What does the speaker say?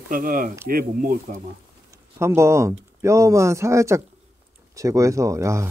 먹다가 얘 못 먹을 거야 아마. 한번 뼈만 살짝 제거해서. 야.